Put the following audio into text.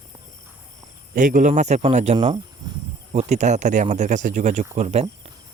এইগুলো মাছের পোনার জন্য অতি তাড়াতাড়ি আমাদের কাছে যোগাযোগ করবেন।